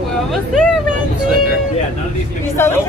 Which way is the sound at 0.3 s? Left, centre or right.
Centre.